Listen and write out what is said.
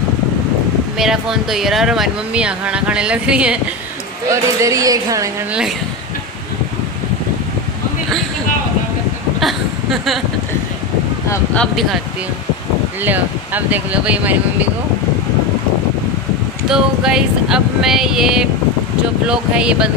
मेरा फ़ोन तो ये रहा और हमारी मम्मी यहाँ खाना खाने लग रही है और इधर ही ये खाना खाने लगे। अब दिखाती हूँ, लो अब देख लो भाई हमारी मम्मी को। तो गाइस अब मैं ये जो ब्लॉग है ये बंद।